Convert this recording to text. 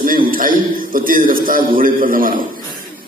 ने उठाई तो तेज रफ्तार घोड़े पर रवाना हो गए।